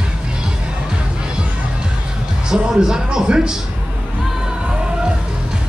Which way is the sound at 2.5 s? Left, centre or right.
Centre.